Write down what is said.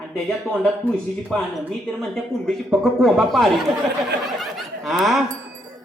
आणि त्याच्या तोंडात तुळशीची पानं. मी तर म्हणते कुंभीची पक्क कोंबा पारी. हा.